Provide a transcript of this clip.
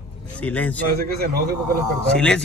Silencio. Parece que se enoje porque lo despertamos. Silencio.